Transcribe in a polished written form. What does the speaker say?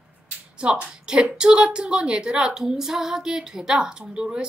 그래서 get to 같은 건 얘들아 동사하게 되다 정도로.